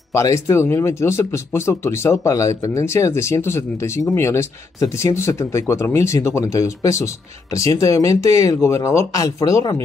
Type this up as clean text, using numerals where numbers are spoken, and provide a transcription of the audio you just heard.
Para este 2022, el presupuesto autorizado para la dependencia es de 175.774.142 pesos. Recientemente, el gobernador Alfredo Ramírez